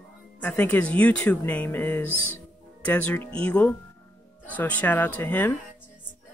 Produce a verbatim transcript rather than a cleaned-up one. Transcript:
I think his YouTube name is Desert Eagle, so shout out to him.